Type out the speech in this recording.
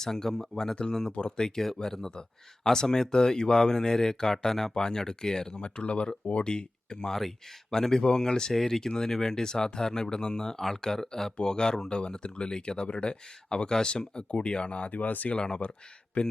സംഘം വനത്തിൽ നിന്ന് പുറത്തേക്ക് വരുന്നത്. ആ സമയത്ത് യുവാവിന് നേരെ കാട്ടാന പാഞ്ഞടുക്കുകയായിരുന്നു. മറ്റുള്ളവർ ഓടി മാറി. വനവിഭവങ്ങൾ ശേഖരിക്കുന്നതിന് വേണ്ടി സാധാരണ ഇവിടെ നിന്ന് ആൾക്കാർ പോകാറുണ്ട് വനത്തിനുള്ളിലേക്ക്. അതവരുടെ അവകാശം കൂടിയാണ്. ആദിവാസികളാണവർ. പിന്നെ.